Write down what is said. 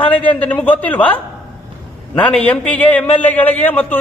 ಇದೆ ಅಂತ ನಿಮ್ಗೆ ಗೊತ್ತಿಲ್ವಾ? ನಾನು ಎಂಪಿಗೆ, MLAಗಳಿಗೆ ಮತ್ತು